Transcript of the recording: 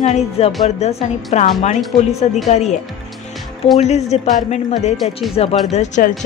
आणि जबरदस्त आणि प्रामाणिक पोलीस अधिकारी आहे. पोलीस डिपार्टमेंटमध्ये त्याची जबरदस्त चर्चा.